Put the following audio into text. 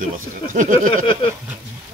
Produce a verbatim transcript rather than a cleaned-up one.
出ます。